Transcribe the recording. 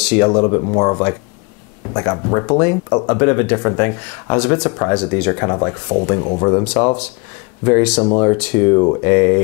See a little bit more of like a rippling, a bit of a different thing. I was a bit surprised that these are kind of like folding over themselves. Very similar to a